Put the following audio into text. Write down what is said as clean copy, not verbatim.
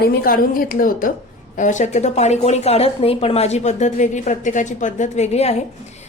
मी काढून घेतलं होतं. शक्यतो पाणी कोणी काढत नाही, पण माझी पद्धत वेगळी, प्रत्येकाची पद्धत वेगळी आहे.